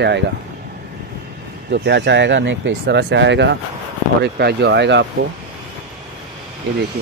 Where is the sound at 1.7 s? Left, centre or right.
Right.